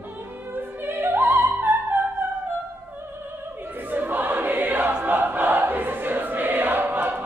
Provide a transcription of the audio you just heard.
Amuse me.